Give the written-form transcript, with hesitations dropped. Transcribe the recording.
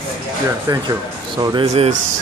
Yeah, thank you. So this is